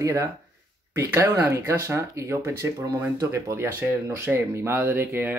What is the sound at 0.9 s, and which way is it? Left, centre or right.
Speech, right.